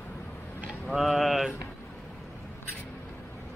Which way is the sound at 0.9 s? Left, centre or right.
Centre.